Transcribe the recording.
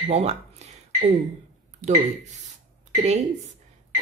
Vamos lá. 1, 2, 3,